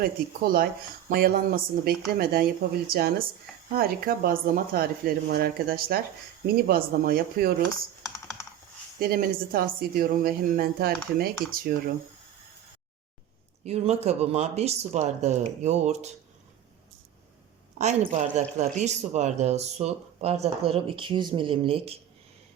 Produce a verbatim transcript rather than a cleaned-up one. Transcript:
Pratik, kolay, mayalanmasını beklemeden yapabileceğiniz harika bazlama tariflerim var arkadaşlar. Mini bazlama yapıyoruz. Denemenizi tavsiye ediyorum ve hemen tarifime geçiyorum. Yoğurma kabıma bir su bardağı yoğurt, aynı bardakla bir su bardağı su, bardaklarım iki yüz milimlik.